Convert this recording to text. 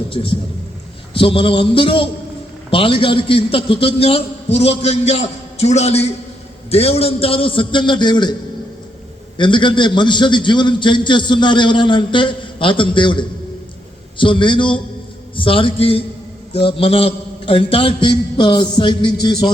చేశారు. సో మనం అందరూ బాలిగారికి ఇంత కృతజ్ఞ పూర్వకంగా చూడాలి. దేవుడు అంటారు, సత్యంగా దేవుడే. ఎందుకంటే మనుషుడి జీవనం చేంజ్ చేస్తున్నారు ఎవరైనా అంటే అతను దేవుడే. సో నేను సార్కి మన entire team side నుంచి.